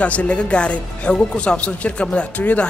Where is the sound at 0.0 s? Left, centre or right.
Left.